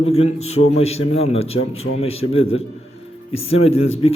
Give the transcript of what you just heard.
Bugün soğuma işlemini anlatacağım. Soğuma işlemi nedir? İstemediğiniz bir